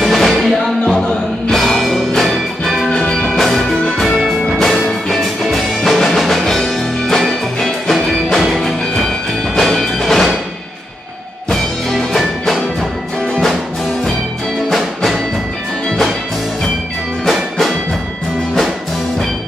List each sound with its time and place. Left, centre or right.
0.0 s music: centre
2.9 s music: centre
3.3 s music: centre
9.6 s music: centre
11.5 s music: centre
17.3 s music: centre